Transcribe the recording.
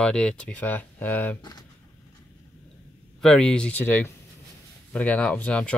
Idea, to be fair. Very easy to do, but again, obviously I'm trying.